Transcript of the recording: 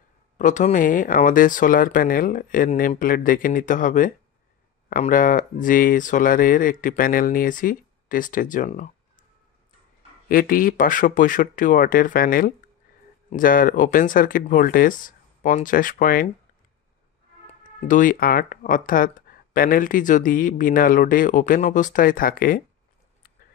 প্রথমে আমাদের solar panel এর নেম প্লেট দেখে নিতে হবে। আমরা যে সোলারের একটি প্যানেল নিয়েছি টেস্টের জন্য, এটি 565 ওয়াটের প্যানেল, যার open circuit voltage 50.28, অর্থাৎ প্যানেলটি যদি বিনা লোডে ওপেন অবস্থায় থাকে।